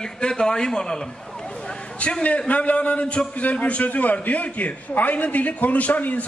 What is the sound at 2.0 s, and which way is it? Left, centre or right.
A man's voice, left.